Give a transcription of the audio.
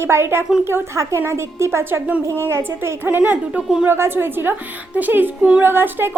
এই বাড়িটা এখন কেউ থাকে না, দেখতেই পাচ্ছ একদম ভেঙে গেছে। তো এখানে না দুটো কুমড়ো গাছ হয়েছিল, তো সেই কুমড়ো গাছটায়।